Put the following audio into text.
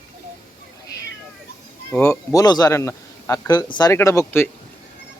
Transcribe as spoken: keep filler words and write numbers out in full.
हो, बोलो साऱ्यांना. अख्खं सारीकडे बघतोय.